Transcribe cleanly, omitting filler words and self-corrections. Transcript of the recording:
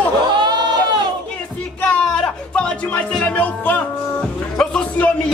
Esse cara fala demais, ele é meu fã. Eu sou senhor.